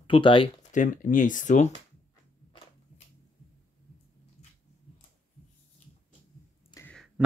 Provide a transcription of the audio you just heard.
Tutaj, w tym miejscu.